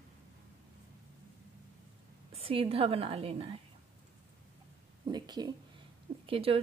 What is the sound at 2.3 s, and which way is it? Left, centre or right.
Speech, right.